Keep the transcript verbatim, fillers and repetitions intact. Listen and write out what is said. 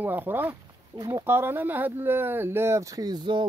أخرى، ومقارنة مع هاد اللافت خيزو.